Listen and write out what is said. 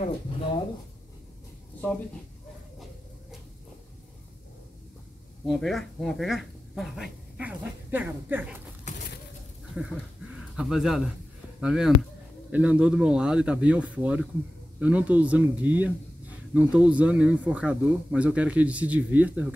Dá lado. Sobe. Vamos pegar? Vamos pegar? Vai lá, vai, pega, vai, pega, pega. Rapaziada, tá vendo? Ele andou do meu lado e tá bem eufórico. Eu não tô usando guia, não tô usando nenhum enforcador, mas eu quero que ele se divirta. Eu